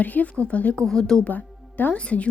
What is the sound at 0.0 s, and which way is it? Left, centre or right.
Speech, left.